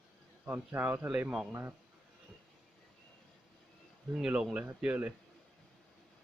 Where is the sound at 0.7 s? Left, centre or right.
Right.